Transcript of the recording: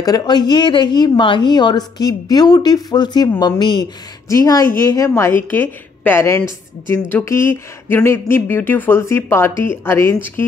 करें। और ये रही माही और उसकी ब्यूटीफुल सी मम्मी। जी हाँ, ये है माही के पेरेंट्स जिन्होंने इतनी ब्यूटीफुल सी पार्टी अरेंज की।